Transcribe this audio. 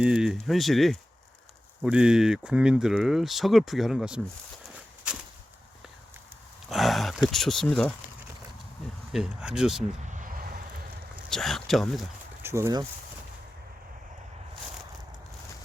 이 현실이 우리 국민들을 서글프게 하는 것 같습니다. 아, 배추 좋습니다. 예, 아주 좋습니다. 짝짝합니다. 배추가 그냥.